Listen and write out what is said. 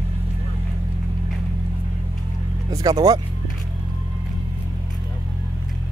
It's got the what?